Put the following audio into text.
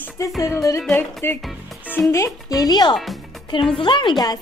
İşte sarıları döktük. Şimdi geliyor. Kırmızılar mı gelsin?